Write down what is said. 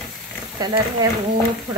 Colour है वो थोड़ा।